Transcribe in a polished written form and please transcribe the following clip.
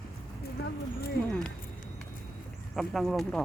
We have a bridge. กำลังลงดอก